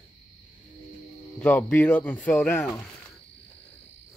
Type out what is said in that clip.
It's all beat up and fell down.